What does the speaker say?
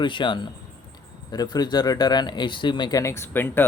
Refrigerator and AC mechanics, painter.